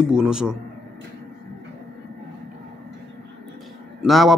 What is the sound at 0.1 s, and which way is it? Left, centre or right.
Speech, centre.